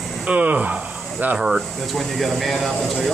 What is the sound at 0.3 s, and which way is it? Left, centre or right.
Speech, right.